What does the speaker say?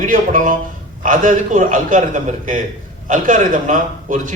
Video போட்டாலும் அதுக்கு ஒரு அல்காரிதம் இருக்கு. அல்காரிதம்னா ஒரு